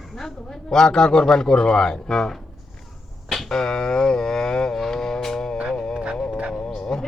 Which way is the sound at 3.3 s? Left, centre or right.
Centre.